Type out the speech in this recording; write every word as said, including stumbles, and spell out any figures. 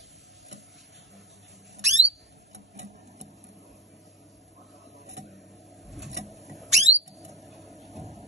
(no speech)